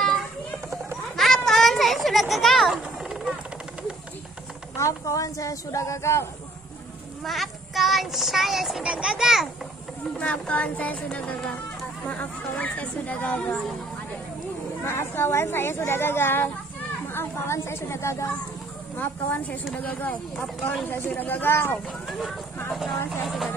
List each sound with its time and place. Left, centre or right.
1.1 s children playing: centre
4.7 s speech: left
7.2 s a child's voice: centre
10.1 s speech: centre
14.8 s speech: left
18.9 s speech: left
23.2 s a child's voice: centre